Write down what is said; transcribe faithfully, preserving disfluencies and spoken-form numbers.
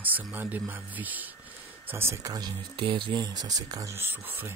De ma vie. Ça, c'est quand je n'étais rien. Ça, c'est quand je souffrais.